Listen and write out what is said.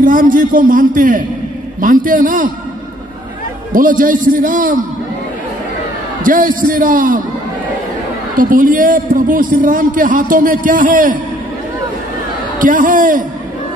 राम जी को मानते हैं, मानते हैं ना? बोलो जय श्री राम, जय श्री राम। तो बोलिए, प्रभु श्री राम के हाथों में क्या है? क्या है?